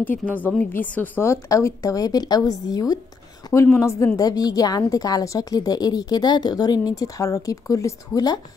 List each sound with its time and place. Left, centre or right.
0.0 s a woman's voice: left
1.2 s a woman's voice: left
3.8 s speech: left
4.3 s a woman's voice: left